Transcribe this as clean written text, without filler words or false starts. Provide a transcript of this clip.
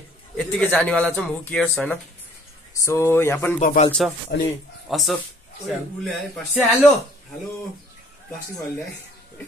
यत्तिकै जानेवाला छौँ, हु केयर्स होइन। सो यहाँ पनि बबाल छ। अनि अशोक, hello. Hello, plastic.